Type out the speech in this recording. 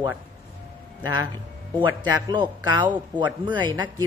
วด นะปวดจากโรคเกาต์ปวดเมื่อยนักกี